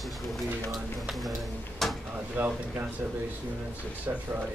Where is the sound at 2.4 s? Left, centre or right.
Right.